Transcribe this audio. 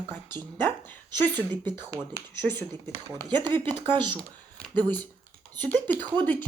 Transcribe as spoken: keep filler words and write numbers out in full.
Така тінь, да? Що сюди підходить? Що сюди підходить? Я тобі підкажу. Дивись, сюди підходить.